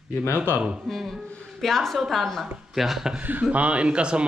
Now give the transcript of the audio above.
ये मैं उतारूं? प्यार से उतारना। क्या? हाँ, इनका सामान।